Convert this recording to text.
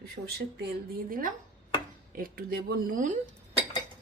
সর্ষের তেল দিয়ে দিলাম, একটু দেব নুন।